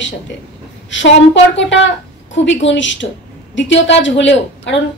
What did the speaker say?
সাথে সম্পর্কটা খুবই ঘনিষ্ঠ, দ্বিতীয় কাজ হলেও, কারণ।